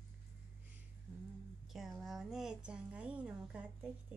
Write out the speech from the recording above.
うん、今日はお姉ちゃんがいいのも買ってきて。